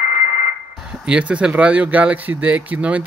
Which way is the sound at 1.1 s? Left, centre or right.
Centre.